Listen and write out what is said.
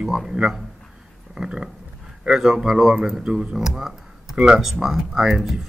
သွားမယ်နော်။အဲ့တော့ကျွန်တော်ဘာလုပ်ရမလဲဆိုတော့ကျွန်တော်က class မှာ img.